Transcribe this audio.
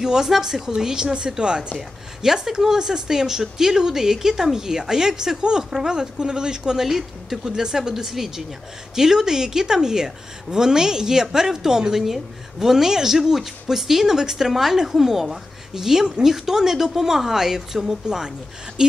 Серйозна психологічна ситуація. Я стикнулася з тим, що ті люди, які там є, а я як психолог провела таку невеличку аналітику для себе дослідження. Ті люди, які там є, вони є перевтомлені, вони живуть постійно в екстремальних умовах, їм ніхто не допомагає в цьому плані. І